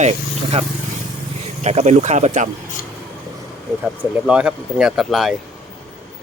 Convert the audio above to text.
นะครับ แต่ก็เป็นลูกค้าประจำ นี่ครับเสร็จเรียบร้อยครับเป็นงานตัดลาย